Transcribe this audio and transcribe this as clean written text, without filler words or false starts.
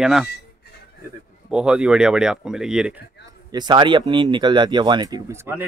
है ना, बहुत ही बढ़िया बढ़िया आपको मिलेगी। ये देखिए, ये सारी अपनी निकल जाती है 180 रुपीज़ की।